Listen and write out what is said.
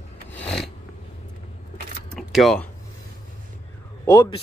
Aqui, ó.